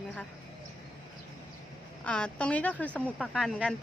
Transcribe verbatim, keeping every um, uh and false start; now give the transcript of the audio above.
ไหมคะ อ่าตรงนี้ก็คือสมุทรปราการเหมือนกัน